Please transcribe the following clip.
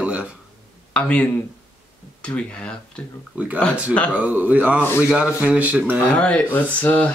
Left. I mean, do we have to? We got to, bro. We gotta finish it, man. All right, let's.